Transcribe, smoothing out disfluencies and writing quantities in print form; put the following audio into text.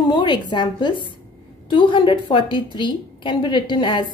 More examples. 243 can be written as